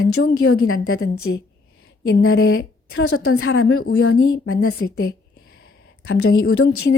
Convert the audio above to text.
안 좋은 기억이 난다든지 옛날에 틀어졌던 사람을 우연히 만났을 때 감정이 요동치는.